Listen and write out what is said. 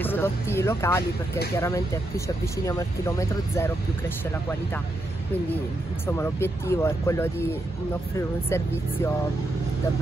Prodotti locali, perché chiaramente più ci avviciniamo al chilometro zero più cresce la qualità, quindi insomma l'obiettivo è quello di offrire un servizio davvero.